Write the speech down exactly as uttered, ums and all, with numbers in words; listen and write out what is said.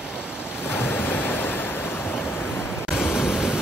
(no speech)